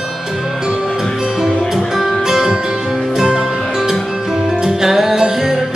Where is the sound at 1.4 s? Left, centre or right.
Centre.